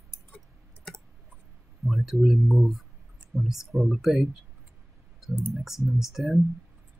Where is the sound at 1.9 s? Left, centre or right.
Centre.